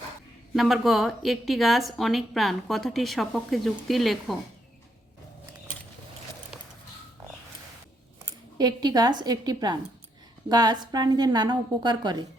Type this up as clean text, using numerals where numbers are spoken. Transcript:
Number গ, একটি গাছ অনেক প্রাণ কথাটির সপক্ষে যুক্তি লেখো। একটি গাছ একটি প্রাণ। গাছ প্রাণীদের নানা উপকার করে।